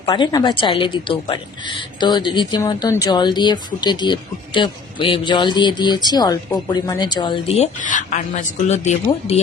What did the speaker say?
পারেন, আবার চাইলে দিতেও পারেন। তো রীতিমতন জল দিয়ে ফুটতে জল দিয়ে দিয়েছি, অল্প পরিমাণে জল দিয়ে আর মাছগুলো দেবো, দিয়ে।